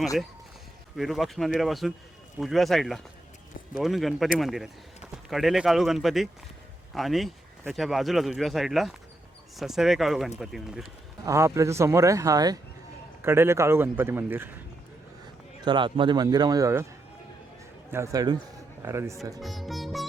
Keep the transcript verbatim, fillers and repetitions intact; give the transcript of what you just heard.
मध्ये विरूपाक्ष मंदिरापासून उजव्या साईडला दोन गणपती मंदिर आहेत, कडेले काळू गणपती आणि त्याच्या बाजूलाच उजव्या साईडला ससेवे काळू गणपती मंदिर. हा आपल्या जो समोर आहे हा आहे कडेले काळू गणपती मंदिर. चला, आतमध्ये मंदिरामध्ये जाऊयात. या साईडून पायऱ्या दिसतात.